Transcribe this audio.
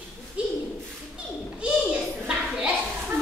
I nie, i nie, i nie strapiesz.